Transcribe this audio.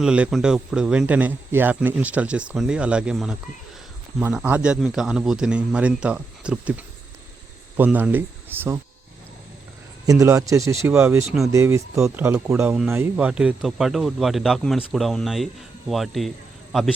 లేకుంటే ఇప్పుడు వెంటనే ఈ యాప్ని ఇన్స్టాల్ చేసుకోండి. అలాగే మనకు మన ఆధ్యాత్మిక అనుభూతిని మరింత తృప్తి పొందండి. సో ఇందులో వచ్చేసి శివ, విష్ణు, దేవి స్తోత్రాలు కూడా ఉన్నాయి. వాటితో పాటు వాటి డాక్యుమెంట్స్ కూడా ఉన్నాయి. వాటి.